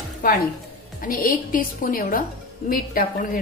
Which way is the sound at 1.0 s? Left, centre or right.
Left.